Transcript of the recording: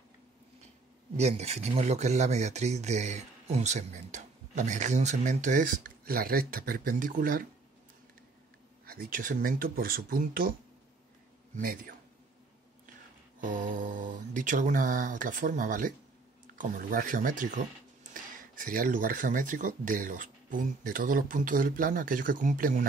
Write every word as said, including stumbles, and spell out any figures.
Bien, definimos lo que es la mediatriz de un segmento. La mediatriz de un segmento es la recta perpendicular a dicho segmento por su punto medio. O dicho de alguna otra forma, ¿vale? Como lugar geométrico, sería el lugar geométrico de, los de todos los puntos del plano, aquellos que cumplen una